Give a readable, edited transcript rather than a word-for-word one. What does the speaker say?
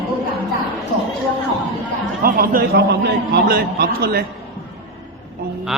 รูปหลังจากจบช่วงของพิธีการ ขอหอมเลยขอหอมเลยหอมเลยหอมชนเลย